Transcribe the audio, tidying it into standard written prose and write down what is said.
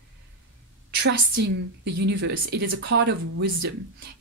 trusting the universe. It is a card of wisdom.